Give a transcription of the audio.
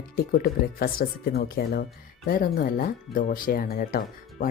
തട്ടിക്കൂട്ട് breakfast recipe നോക്കിയാലോ? വേറൊന്നുമല്ല, ദോശയാണ് കേട്ടോ.